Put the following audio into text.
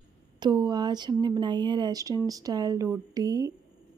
तो आज हमने बनाई है रेस्टोरेंट स्टाइल रोटी।